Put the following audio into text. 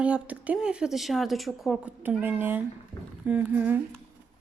Yaptık değil mi Efe dışarıda? Çok korkuttun beni. Hı hı.